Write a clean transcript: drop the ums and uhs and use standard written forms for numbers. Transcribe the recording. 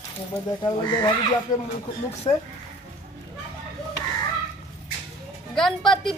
एक बार जयकारा लग जाए भाभी जी आपके मुख से। गणपति।